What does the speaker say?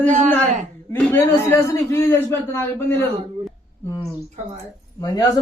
నీ పేరు వస్తే నీ ఫ్రీ చేసి పెడతా, నాకు ఇబ్బంది లేదు. మంచి.